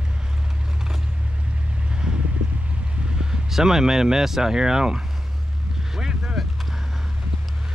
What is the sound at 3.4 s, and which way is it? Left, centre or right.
Speech, centre.